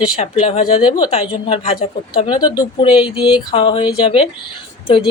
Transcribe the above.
শাপলা ভাজা দেবো, তাই জন্য আর ভাজা করতে হবে না। তো দুপুরে এই দিয়েই খাওয়া হয়ে যাবে। তো।